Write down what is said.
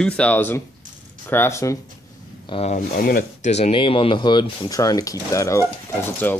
2000 Craftsman. There's a name on the hood. I'm trying to keep that out because it's a